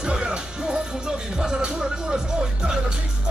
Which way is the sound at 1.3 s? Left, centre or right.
Centre.